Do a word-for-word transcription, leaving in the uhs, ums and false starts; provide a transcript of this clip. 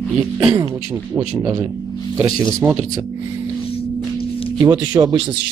И очень, очень даже красиво смотрится. И вот еще обычно.